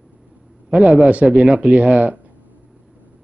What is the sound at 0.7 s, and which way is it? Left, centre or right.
Speech, right.